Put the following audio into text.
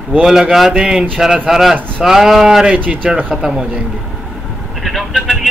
वो लगा दें, इंशाल्लाह सारे चीचड़ ख़त्म हो जाएंगे। अच्छा डॉक्टर।